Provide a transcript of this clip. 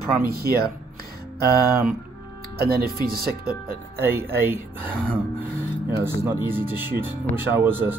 Primary here, and then it feeds a you know, this is not easy to shoot. I wish I was a